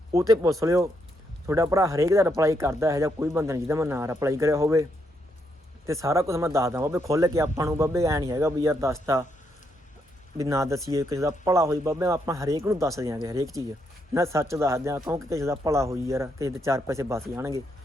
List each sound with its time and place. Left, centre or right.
0.1 s speech: centre
10.3 s speech: centre